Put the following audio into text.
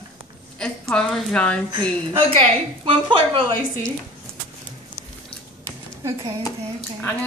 It's Parmesan cheese. Okay, 1 point for Lacey. Okay. I